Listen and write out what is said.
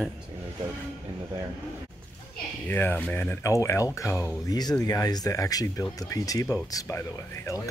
So you're gonna go into there. Yeah, man. And oh, Elco. These are the guys that actually built the PT boats, by the way.